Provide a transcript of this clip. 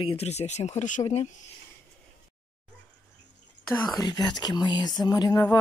Дорогие друзья, всем хорошего дня. Так, ребятки мои, замариновала.